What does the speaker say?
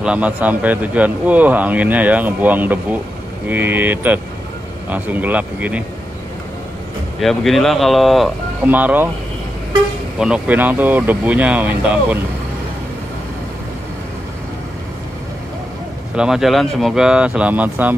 Selamat sampai tujuan. Anginnya ya ngebuang debu. Witet, langsung gelap begini. Ya beginilah kalau kemarau, Pondok Pinang tuh debunya minta ampun. Selamat jalan, semoga selamat sampai.